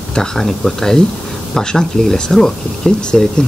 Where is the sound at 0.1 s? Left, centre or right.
Centre.